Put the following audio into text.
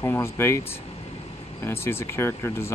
Transformers bait, and it sees the character design.